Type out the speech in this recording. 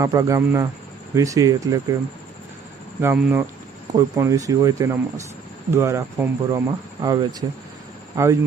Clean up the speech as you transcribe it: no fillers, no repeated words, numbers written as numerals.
આપણા ગામના વીસી, એટલે કે ગામનો કોઈ પણ વીસી હોય તેના દ્વારા ફોર્મ ભરવામાં આવે છે. આવી જ.